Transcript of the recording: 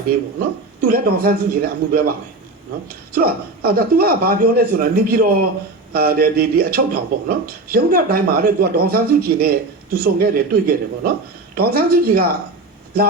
ပေးပေါ့နော်။သူလည်းဒေါ်ဆန်းစုကြည်လည်းအမှုတွဲပါပဲနော်။ဆိုတော့အဲ तू ကဘာပြောလဲဆိုတော့နေပြည်တော်အဲဒီအချုပ်ထောင်ပေါ့နော်။ရုံးတက်တိုင်းမှာတဲ့ तू ကဒေါ်ဆန်းစုကြည်နဲ့ तू ဆုံခဲ့တယ်တွေ့ခဲ့တယ်ပေါ့နော်။ဒေါ်ဆန်းစုကြည်ကလာ